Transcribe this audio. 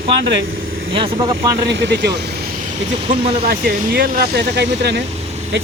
पांढरं आहे आणि हे असं बघा पांढरं निघतं त्याच्यावर. त्याची खून मला अशी आहे आणि येल राहतं याचा काही मित्राने.